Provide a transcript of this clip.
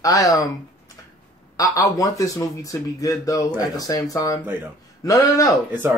I want this movie to be good though. At the same time. No, you don't. No. It's